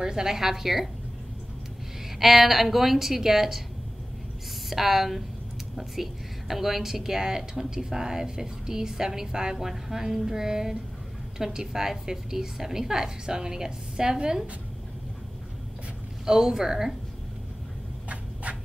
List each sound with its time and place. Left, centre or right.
0.0 s a woman's voice: centre
2.1 s a woman's voice: centre
4.6 s a woman's voice: centre
16.3 s a woman's voice: centre
18.0 s a sound: right